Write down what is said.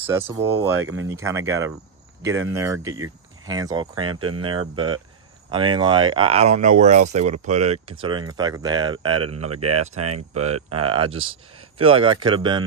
Accessible. Like, I mean, you kind of got to get in there, get your hands all cramped in there, but I mean, like, I don't know where else they would have put it, considering the fact that they have added another gas tank, but I just feel like that could have been